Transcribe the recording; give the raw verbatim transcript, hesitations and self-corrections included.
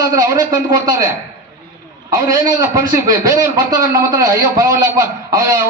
ಆದ್ರೆ ಅವರೇ ತಂದು ಕೊಡ್ತಾರೆ. ಅವ್ರು ಏನಾದ್ರು ಪರಿಸ್ಥಿತಿ, ಬೇರೆಯವ್ರು ಬರ್ತಾರೆ ನಮ್ಮ ಹತ್ರ, ಅಯ್ಯೋ ಪರವಾಗಿಲ್ಲಪ್ಪ ಅವ್ರ.